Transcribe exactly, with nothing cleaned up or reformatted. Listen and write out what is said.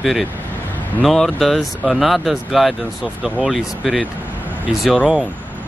Spirit, nor does another's guidance of the Holy Spirit is your own.